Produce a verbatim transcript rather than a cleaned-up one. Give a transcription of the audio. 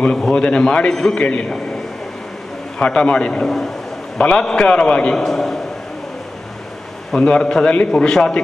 ಬೋಧನೆ ಮಾಡಿದ್ರೂ ಕೇಳಲಿಲ್ಲ, ಹಠ ಮಾಡಿದ್ಲು ಬಲಾತ್ಕಾರವಾಗಿ. ಒಂದು ಅರ್ಥದಲ್ಲಿ ಪುರುಷಾತಿ.